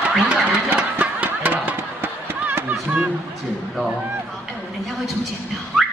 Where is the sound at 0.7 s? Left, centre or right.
Right.